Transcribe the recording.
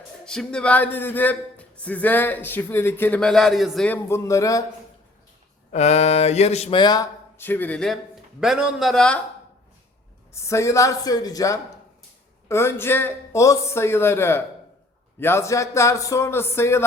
Şimdi ben ne dedim? Size şifreli kelimeler yazayım. Bunları yarışmaya çevirelim. Ben onlara sayılar söyleyeceğim. Önce o sayıları yazacaklar. Sonra sayılar.